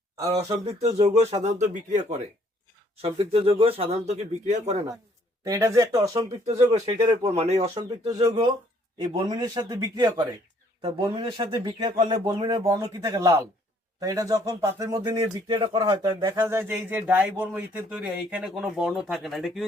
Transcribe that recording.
আর অসম্পৃক্ত যৌগ সাধারণত বিক্রিয়া করে, সম্পৃক্ত যৌগ সাধারণত কি বিক্রিয়া করে না। তো এটা যে একটা অসম্পৃক্ত যৌগ সেটার উপর, মানে এই অসম্পৃক্ত যৌগ এই ব্রোমিনের সাথে বিক্রিয়া করে। তা ব্রোমিনের সাথে বিক্রিয়া করলে ব্রোমিনের বর্ণ কি থাকে? লাল। তা এটা যখন পাত্রের মধ্যে নিয়ে বিক্রিয়াটা করা হয়, তা দেখা যায় যে এই যে ডাই ব্রোমো ইথেন তৈরি হয়, এখানে কোনো বর্ণ থাকে না। এটা কি?